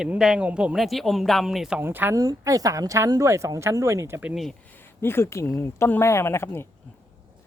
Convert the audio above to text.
ห็นแดงของผมเนี่ยที่อมดำนี่สองชั้นไอ้สามชั้นด้วยสองชั้นด้วยนี่จะเป็นนี่คือกิ่งต้นแม่มันนะครับนี่